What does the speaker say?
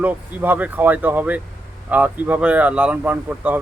কিভাবে খাওয়াইতে হবে, কিভাবে লালন পালন করতে হবে।